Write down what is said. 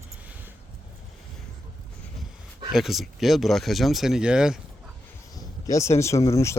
Gel kızım gel, bırakacağım seni, gel. Gel, seni sömürmüşler.